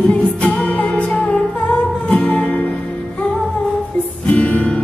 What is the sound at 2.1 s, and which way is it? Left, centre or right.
Music, centre.